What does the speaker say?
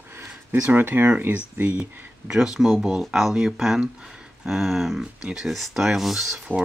This right here is the Just Mobile Alupen. It is stylus for